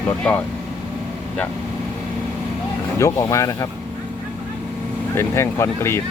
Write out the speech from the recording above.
รถก็ จะ ยกออกมานะครับ เป็นแท่งคอนกรีต